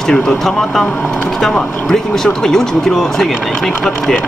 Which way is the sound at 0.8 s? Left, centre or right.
Left.